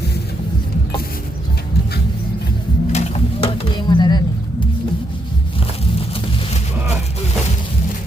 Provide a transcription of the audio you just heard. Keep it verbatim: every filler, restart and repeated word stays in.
โอ้ทีมาได้แล้วนี่